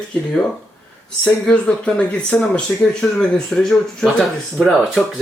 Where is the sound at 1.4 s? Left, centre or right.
Centre.